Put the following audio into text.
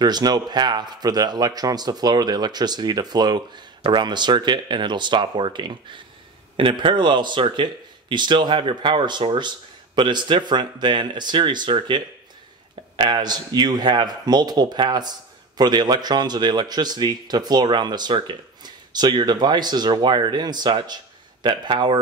There's no path for the electrons to flow or the electricity to flow around the circuit, and it'll stop working. In a parallel circuit, you still have your power source, but it's different than a series circuit, as you have multiple paths for the electrons or the electricity to flow around the circuit. So your devices are wired in such that power